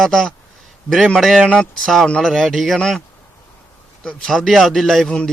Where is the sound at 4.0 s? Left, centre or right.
Centre.